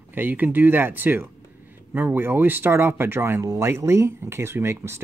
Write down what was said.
Okay, you can do that too. Remember, we always start off by drawing lightly in case we make mistakes.